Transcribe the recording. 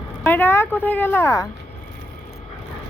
মায়রা কোথায় গেলা?